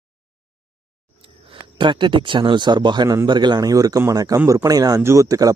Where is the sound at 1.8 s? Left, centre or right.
Right.